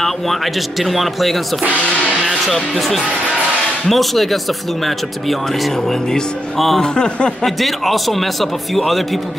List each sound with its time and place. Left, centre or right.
0.8 s speech: centre
3.9 s speech: centre
6.8 s speech: centre
7.4 s speech: centre